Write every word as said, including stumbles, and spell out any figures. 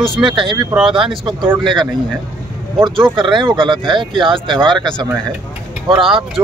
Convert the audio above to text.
उसमें कहीं भी प्रावधान इसको तोड़ने का नहीं है और जो कर रहे हैं वो गलत है कि आज त्यौहार का समय है और आप जो।